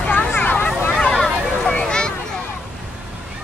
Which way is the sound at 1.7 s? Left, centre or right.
Centre.